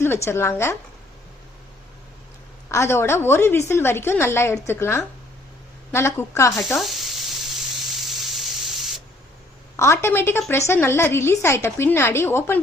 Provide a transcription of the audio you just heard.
வச்சிடலாங்க. அதோட ஒரு விசில் வரைக்கும் நல்லா எடுத்துக்கலாம். நல்லா குக் ஆகட்டும். ஆட்டோமேட்டிக்காக ப்ரெஷர் நல்லா ரிலீஸ் ஆகிட்ட பின்னாடி ஓப்பன்.